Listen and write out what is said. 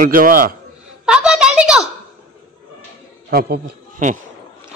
ஓகேவா? பாப்பா தள்ளிக்கோ. ஆ போ. ம்.